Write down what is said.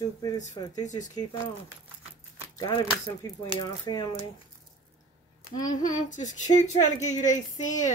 Stupid as fuck. They just keep on. Gotta be some people in y'all family. Just keep trying to give you they sin.